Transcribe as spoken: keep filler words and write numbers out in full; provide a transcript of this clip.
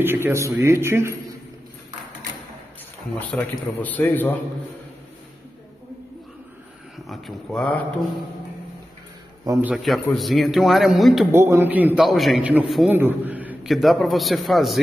Aqui é a suíte. Vou mostrar aqui pra vocês, ó. Aqui um quarto. Vamos aqui à cozinha. Tem uma área muito boa no quintal, gente, no fundo, que dá pra você fazer.